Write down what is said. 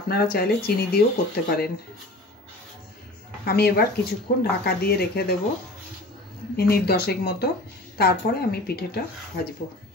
আপনারা চাইলে চিনি দিয়েও করতে পারেন। আমি এবার কিছুক্ষণ ঢাকা দিয়ে রেখে দেব মিনিট 10 মতো, তারপরে আমি পিঠেটা ভাজবো।